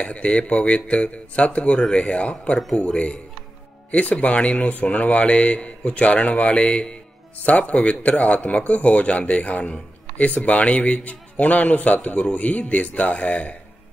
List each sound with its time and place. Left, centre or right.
0.0 s speech: left
3.9 s speech: left